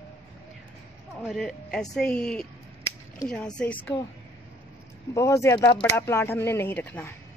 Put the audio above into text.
और ऐसे ही यहाँ से इसको बहुत ज़्यादा बड़ा प्लांट हमने नहीं रखना।